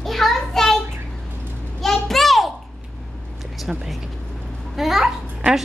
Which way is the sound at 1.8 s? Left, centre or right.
Centre.